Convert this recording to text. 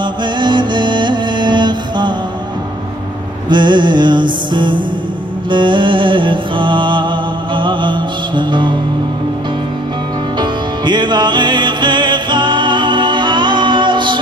אליך וישם לך שלום. יברכך.